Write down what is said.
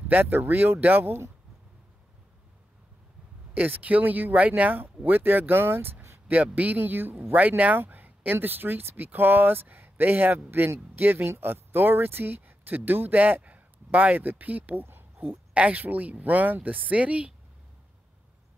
That the real devil is killing you right now with their guns? They're beating you right now in the streets because they have been given authority to do that by the people who actually run the city.